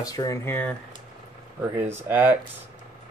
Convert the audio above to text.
In here, or his axe.